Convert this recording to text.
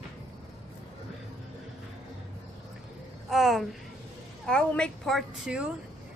I will make part 2.